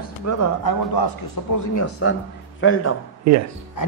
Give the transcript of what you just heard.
Brother, I want to ask you, supposing your son fell down. Yes. And